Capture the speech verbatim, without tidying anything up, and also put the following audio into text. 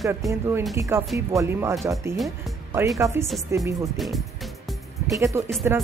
करते हैं तो इनकी काफ़ी वॉल्यूम आ जाती है और ये काफ़ी सस्ते भी होते हैं। ठीक है, तो इस तरह।